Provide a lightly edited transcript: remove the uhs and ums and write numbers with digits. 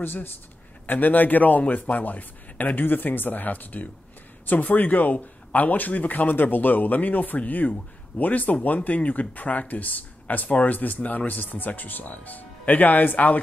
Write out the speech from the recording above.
Resist. And then I get on with my life and I do the things that I have to do. So before you go, I want you to leave a comment there below. Let me know for you, what is the one thing you could practice as far as this non-resistance exercise? Hey guys, Alex.